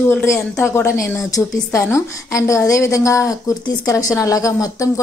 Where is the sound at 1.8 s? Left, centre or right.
Left.